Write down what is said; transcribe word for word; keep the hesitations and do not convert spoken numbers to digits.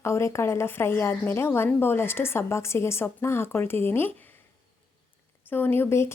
ಅವರೆಕಾಳೆಲ್ಲ fry ಆದಮೇಲೆ ಒಂದು ಬೌಲಷ್ಟು ಸಬ್ಬಾಕ್ಸಿಗೆ ಸೊಪ್ಪನ್ನ ಹಾಕ್ಕೊಳ್ತಿದ್ದೀನಿ. ಸೊ ನೀವು ಬೇಕಿದ್ರೆ.